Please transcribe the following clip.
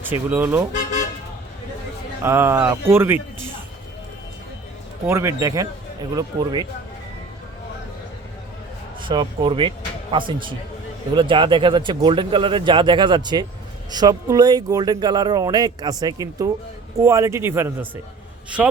সেগুলো হলো করবিট। করবিট দেখেন, এগুলো করবিট, সব করবিট 5 ইঞ্চি। এগুলো যা দেখা যাচ্ছে গোল্ডেন কালারের যা দেখা যাচ্ছে সবগুলোই গোল্ডেন কালারের অনেক আছে, কিন্তু কোয়ালিটি ডিফারেন্স আছে সব।